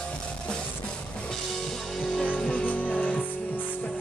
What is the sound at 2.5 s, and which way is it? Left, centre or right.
Music, left.